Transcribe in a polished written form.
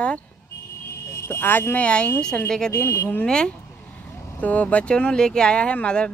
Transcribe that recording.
तो आज मैं आई हूँ संडे के दिन घूमने। तो बच्चों ने लेके आया है मदर।